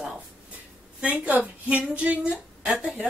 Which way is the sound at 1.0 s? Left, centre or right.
Centre.